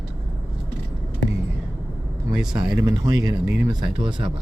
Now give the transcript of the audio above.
นี่ทำไมสายเนี่ยมันห้อยขนาดนี้นี่มันสายโทรศัพท์อะ